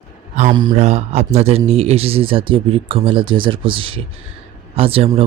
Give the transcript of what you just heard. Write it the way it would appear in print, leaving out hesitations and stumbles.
আমরা আপনাদের নিয়ে এসেছি জাতীয় বৃক্ষ মেলা 2025-এ। আজ আমরা।